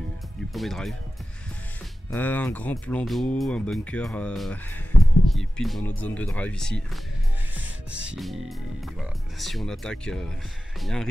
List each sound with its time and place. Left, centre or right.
0.5 s speech: centre
2.0 s speech: centre
4.9 s music: left
5.3 s speech: centre
7.9 s speech: centre